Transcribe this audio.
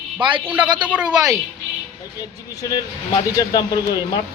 ভাই, কোনটা কত পড়বে ভাই? এক্সিবিশনের মাদিটার দাম পড়বে মাত্র।